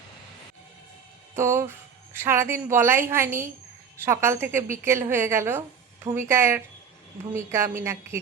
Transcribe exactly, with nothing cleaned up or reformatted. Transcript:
তো সারাদিন বলাই হয়নি, সকাল থেকে বিকেল হয়ে গেল। ভূমিকার ভূমিকা মীনাক্ষী।